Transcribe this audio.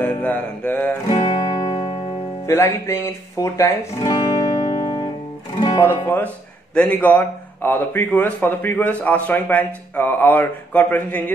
So you're likely playing it 4 times for the verse. Then we got the pre-chorus. For the pre-chorus, our strumming pattern, our chord progression changes.